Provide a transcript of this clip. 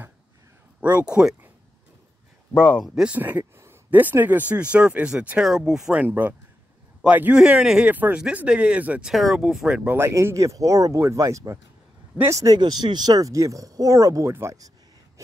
Real quick. Bro, this nigga Tsu Surf is a terrible friend, bro. Like, you hearing it here first. This nigga is a terrible friend, bro. Like, and he give horrible advice, bro. This nigga Tsu Surf give horrible advice.